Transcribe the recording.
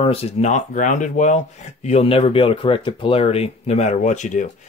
Furnace is not grounded well, you'll never be able to correct the polarity no matter what you do.